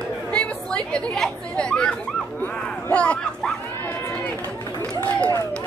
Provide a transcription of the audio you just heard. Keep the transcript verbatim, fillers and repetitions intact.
He was sleeping. He didn't see that, did he?